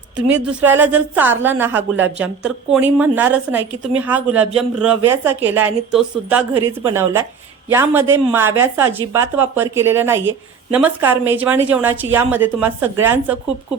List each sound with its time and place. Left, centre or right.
0.3 s a woman's voice: centre